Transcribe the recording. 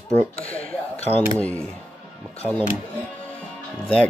Brook, Conley, McCollum, that